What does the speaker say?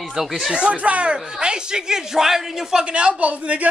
Don't get shit twisted, What dryer? Nigga. Ain't shit get drier than your fucking elbows, nigga.